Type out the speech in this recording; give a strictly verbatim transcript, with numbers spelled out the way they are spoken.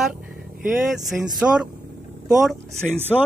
Eh, sensor por sensor.